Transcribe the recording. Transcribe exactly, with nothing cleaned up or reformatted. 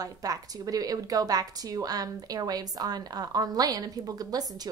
Back to, but it, it would go back to um, airwaves on uh, on land, and people could listen to